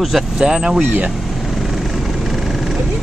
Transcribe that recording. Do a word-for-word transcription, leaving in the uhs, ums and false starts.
الثانوية.